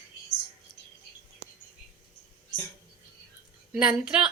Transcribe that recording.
ನಂತರ.